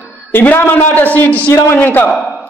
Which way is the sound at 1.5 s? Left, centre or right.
Left.